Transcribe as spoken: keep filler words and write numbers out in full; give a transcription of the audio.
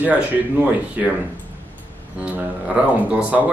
Очередной раунд голосования.